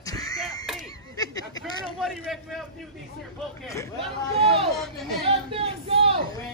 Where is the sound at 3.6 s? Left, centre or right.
Centre.